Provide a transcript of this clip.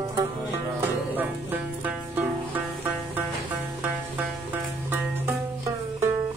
Hai, ba, năm.